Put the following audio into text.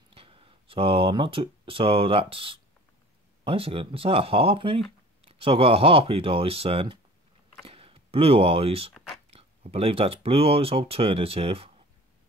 So I'm not too... So that's... Wait a second, is that a Harpy? So I've got a Harpy dice then. Blue Eyes. I believe that's Blue Eyes Alternative.